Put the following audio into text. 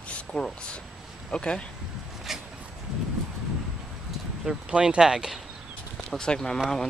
Squirrels. Okay. They're playing tag. Looks like my mom went.